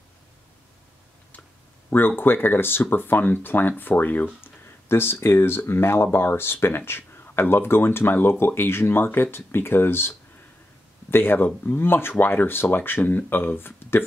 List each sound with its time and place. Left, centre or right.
1.9 s speech: left